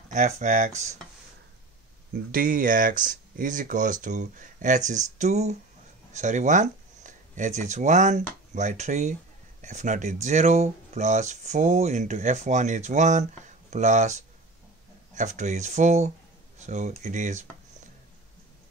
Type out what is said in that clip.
Fx dx is equals to h is 2, sorry 1, h is 1 by 3, f naught is 0 plus 4 into f1 is 1 plus f2 is 4, so it is.